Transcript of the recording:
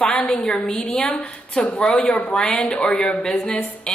Finding your medium to grow your brand or your business.